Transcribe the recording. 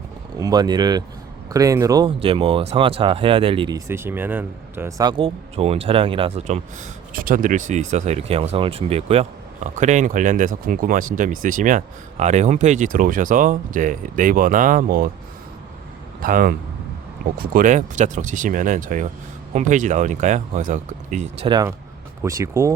운반 일을 크레인으로 이제 뭐 상하차 해야 될 일이 있으시면은 싸고 좋은 차량이라서 좀 추천드릴 수 있어서 이렇게 영상을 준비했고요. 크레인 관련돼서 궁금하신 점 있으시면 아래 홈페이지 들어오셔서 이제 네이버나 뭐 다음 뭐 구글에 부자트럭 치시면은 저희 홈페이지 나오니까요. 거기서 이 차량 보시고.